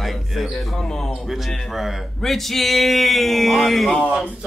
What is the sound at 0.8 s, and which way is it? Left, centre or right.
Speech, centre.